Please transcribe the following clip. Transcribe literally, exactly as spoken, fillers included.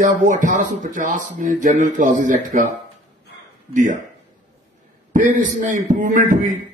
वो अठारह सौ पचास में general clauses act का दिया। फिर इसमें इंप्रूवमेंट हुई।